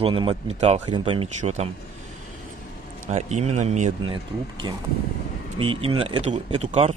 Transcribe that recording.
Металл, хрен пойми, что там. А именно медные трубки. И именно эту карту.